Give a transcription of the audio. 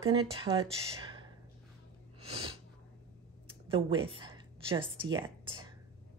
Gonna touch the width just yet.